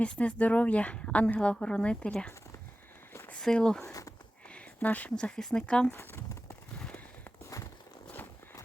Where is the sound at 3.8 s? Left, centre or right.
Left.